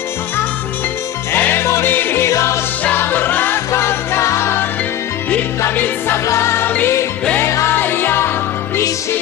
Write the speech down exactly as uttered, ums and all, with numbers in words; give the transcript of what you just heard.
אמונים היא לא שמרה כל כך, היא תמיד סבלה מבעיה אישית.